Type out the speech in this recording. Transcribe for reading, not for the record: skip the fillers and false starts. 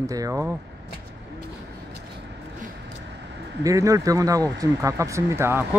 인데요. 메리놀 병원하고 좀 가깝습니다.